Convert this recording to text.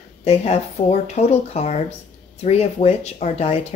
They have 4 total carbs, 3 of which are dietary.